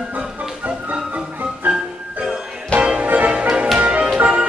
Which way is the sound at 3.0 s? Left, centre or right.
Right.